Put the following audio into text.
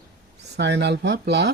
Sine alpha plus.